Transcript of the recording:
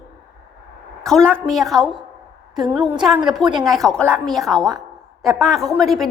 เขารักเมียเขา ถึงลุงช่างจะพูดยังไงเขาก็รักเมียเขาอะแต่ป้าเขาก็ไม่ได้ไป